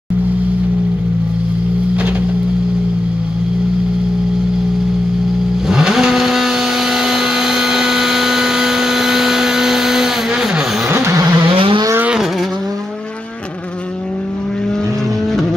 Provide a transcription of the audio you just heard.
(no speech)